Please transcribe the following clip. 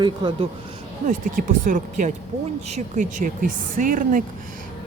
Прикладу, ну, ось такі по 45 пончики чи якийсь сирник.